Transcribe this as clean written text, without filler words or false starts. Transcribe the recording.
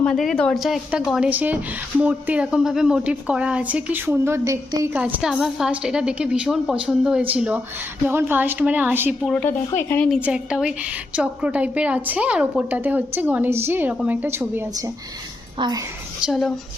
আমাদের এই দরজায় একটা গণেশের মূর্তি এরকমভাবে মোটিভ করা আছে, কি সুন্দর দেখতে এই কাজটা। আমার ফার্স্ট এটা দেখে ভীষণ পছন্দ হয়েছিল যখন ফার্স্ট মানে আসি। পুরোটা দেখো, এখানে নিচে একটা ওই চক্র টাইপের আছে, আর ওপরটাতে হচ্ছে গণেশজি এরকম একটা ছবি আছে। আর চলো।